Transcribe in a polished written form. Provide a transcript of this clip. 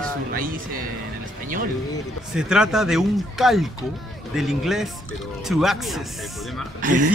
Su raíz en el español. Se trata de un calco del inglés to access. Que